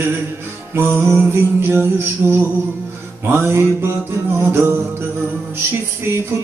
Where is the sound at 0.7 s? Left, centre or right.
Right.